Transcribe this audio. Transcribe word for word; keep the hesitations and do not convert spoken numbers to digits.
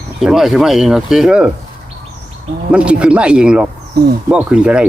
สิลอยขึ้นมาเองเนาะติ เออ มันสิขึ้นมาเองหรอก อืม บ่ขึ้นก็ได้